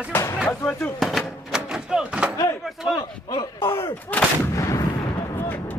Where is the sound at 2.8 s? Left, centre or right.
Left.